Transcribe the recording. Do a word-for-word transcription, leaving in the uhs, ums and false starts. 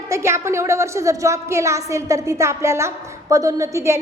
की आपण एवढं वर्ष जर जॉब केला असेल तर तिथं आपल्याला पदोन्नती देण्यात.